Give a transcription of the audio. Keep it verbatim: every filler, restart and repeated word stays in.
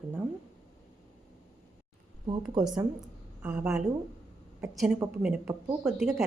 పోపు కోసం ఆవాలు, పచ్చెనపప్పు, మినపప్పు, కొద్దిగా.